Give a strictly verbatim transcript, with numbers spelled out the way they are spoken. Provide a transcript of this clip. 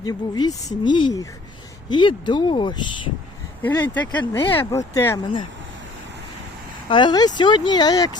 Був і сніг, і дощ. І глянь, таке небо темне. Але сьогодні я як